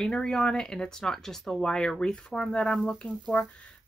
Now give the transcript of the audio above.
Greenery on it, and it's not just the wire wreath form that I'm looking for.